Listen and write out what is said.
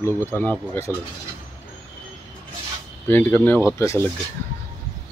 लोग बताना आपको कैसा लगा। पेंट करने में बहुत पैसे लग गए।